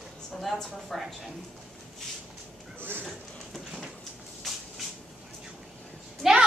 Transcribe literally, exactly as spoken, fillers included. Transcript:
So that's refraction. Now.